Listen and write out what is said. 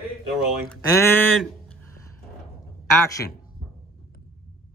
Still rolling. And action.